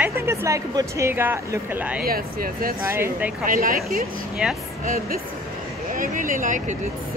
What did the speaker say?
I think it's like a Bottega lookalike. Yes, that's true. They I like it. Yes. This, I really like it. It's